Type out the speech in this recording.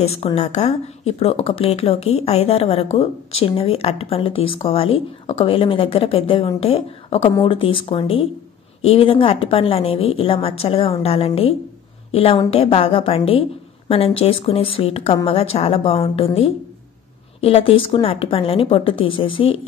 చేసుకున్నాక ఇప్పుడు ఒక ప్లేట్లోకి 5-6 వరకు చిన్నవి అరటిపండ్లు తీసుకోవాలి. ఒకవేళ మీ దగ్గర పెద్దవి ఉంటే ఒక 3 తీసుకోండి. ఈ విధంగా అరటిపండ్లు అనేవి ఇలా మచ్చలుగా ఉండాలండి. ఇలా ఉంటే బాగా పండి మనం చేసుకునే స్వీట్ కమ్మగా చాలా బాగుంటుంది. ఇలా తీసుకున్న అరటిపండ్లని పొట్టు తీసేసి.